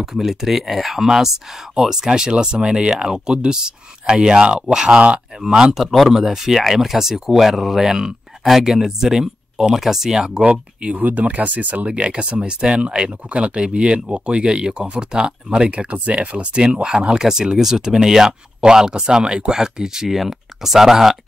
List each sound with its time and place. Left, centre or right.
0.0 s speech: centre
5.8 s speech: centre
6.0 s speech: centre
10.4 s speech: right
11.0 s speech: right
15.7 s speech: right; by 21.2 s centre